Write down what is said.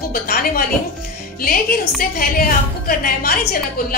बताने वाली हूँ, लेकिन उससे पहले आपको करना है हमारे चैनल को।